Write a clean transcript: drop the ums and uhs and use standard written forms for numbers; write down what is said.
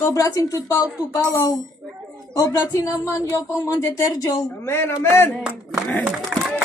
Obracin tut pal tu palal. Obracinav man, jov pal mande terďol. Amen, amen.